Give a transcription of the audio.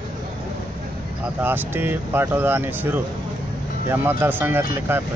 आता आष्टी, पाटोदा आणि शिरूर या मतदारसंघातले काय?